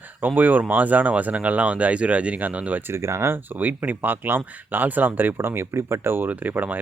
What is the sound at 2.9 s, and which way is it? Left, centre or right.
Speech, right.